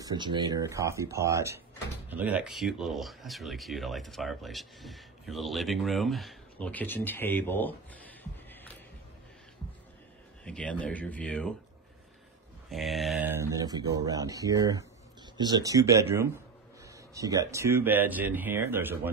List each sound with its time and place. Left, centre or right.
0.0 s speech: centre
10.4 s speech: centre
12.6 s speech: centre